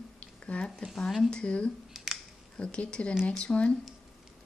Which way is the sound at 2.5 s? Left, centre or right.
Centre.